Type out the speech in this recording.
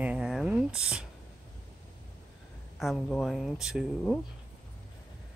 And I'm going to